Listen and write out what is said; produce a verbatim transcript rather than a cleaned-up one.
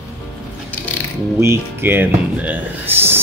We can